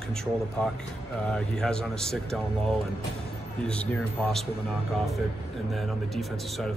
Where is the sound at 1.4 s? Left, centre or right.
Centre.